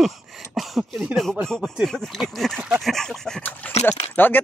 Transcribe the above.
Kanina ko pa naman. Dapat.